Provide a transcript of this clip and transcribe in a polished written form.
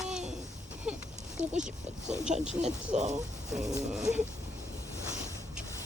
보고 싶었어. 잘 지냈어.